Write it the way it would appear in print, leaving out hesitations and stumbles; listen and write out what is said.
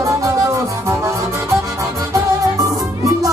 Arriba todos.